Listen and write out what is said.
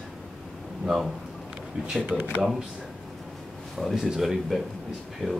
Now we check the gums. This is very bad, it's pale.